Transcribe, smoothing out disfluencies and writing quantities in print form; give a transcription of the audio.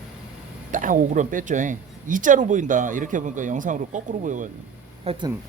딱 5g 뺐죠. E자로 보인다. 이렇게 보니까 영상으로 거꾸로 보여가지고. 하여튼.